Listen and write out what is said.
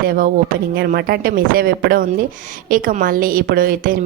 సేవ ఓపెనింగ్ అనమాట. అంటే మీ సేవ ఎప్పుడో ఉంది, ఇక మళ్ళీ ఇప్పుడు అయితే.